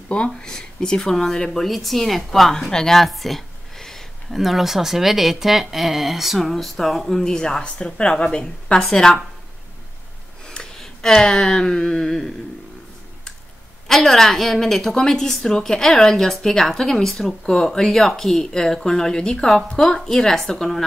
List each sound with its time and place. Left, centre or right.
0.1 s a woman's voice: centre
4.4 s a woman's voice: centre
10.4 s a sound: centre
13.8 s a woman's voice: centre